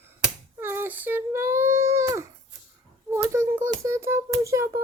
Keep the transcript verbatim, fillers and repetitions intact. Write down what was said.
아, 싫어. 모든 것을 다 부셔버려.